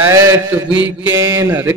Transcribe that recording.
That we can.